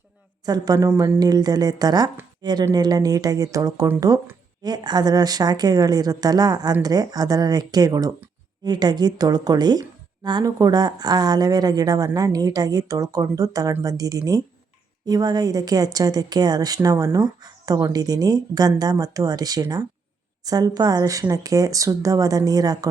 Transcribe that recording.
ಸ್ವಲ್ಪನೂ ಮಣ್ಣಿಲ್ದಲೇ ಥರ ಬೇರನ್ನೆಲ್ಲ ನೀಟಾಗಿ ತೊಳ್ಕೊಂಡು ಅದರ ಶಾಖೆಗಳಿರುತ್ತಲ್ಲ, ಅಂದರೆ ಅದರ ರೆಕ್ಕೆಗಳು ನೀಟಾಗಿ ತೊಳ್ಕೊಳ್ಳಿ. ನಾನು ಕೂಡ ಆ ಅಲೋವೆರಾ ಗಿಡವನ್ನು ನೀಟಾಗಿ ತೊಳ್ಕೊಂಡು ತಗೊಂಡು ಬಂದಿದ್ದೀನಿ. ಇವಾಗ ಇದಕ್ಕೆ ಹಚ್ಚೋದಕ್ಕೆ ಅರಿಶಿಣವನ್ನು ತೊಗೊಂಡಿದ್ದೀನಿ, ಗಂಧ ಮತ್ತು ಅರಿಶಿಣ. ಸ್ವಲ್ಪ ಅರಿಶಿಣಕ್ಕೆ ಶುದ್ಧವಾದ ನೀರು ಹಾಕ್ಕೊಂಡು.